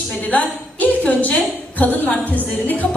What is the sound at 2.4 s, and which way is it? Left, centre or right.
Music, left.